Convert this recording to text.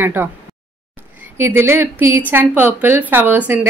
കേട്ടോ. ഇതിൽ peach and purple ഫ്ലവേഴ്സിന്റെ.